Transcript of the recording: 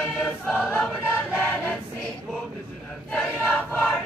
All over the land and sea.